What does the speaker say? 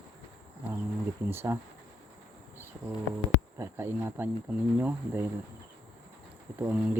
Ang depensa. So kaingatan nyo ito ninyo dahil ito ang.